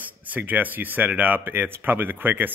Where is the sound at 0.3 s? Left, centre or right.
Right.